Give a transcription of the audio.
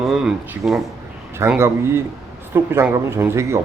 지금 장갑이 스트로크 장갑은 전 세계가.